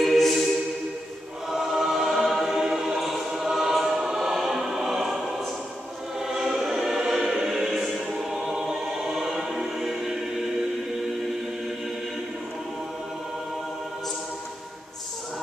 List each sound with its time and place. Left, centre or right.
0.0 s music: centre
1.5 s choir: centre